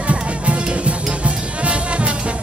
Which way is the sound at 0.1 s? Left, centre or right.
Right.